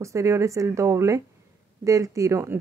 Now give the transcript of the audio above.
Posterior es el doble del tiro.